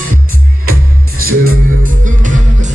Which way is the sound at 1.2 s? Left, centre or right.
Right.